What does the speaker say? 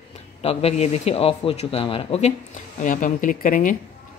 Talkback ये देखिए of हो चुका है हमारा। ओके, अब यहाँ पे हम क्लिक करेंगे।